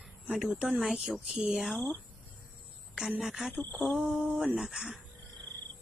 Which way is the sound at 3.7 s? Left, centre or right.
Centre.